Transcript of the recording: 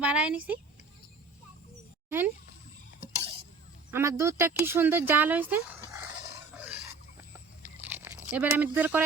বাড়াই নিছি। আমার দুধটা কি সুন্দর জাল হয়েছে। এবার আমি দুধের কড়াই।